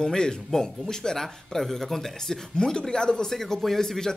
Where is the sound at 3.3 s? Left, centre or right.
Centre.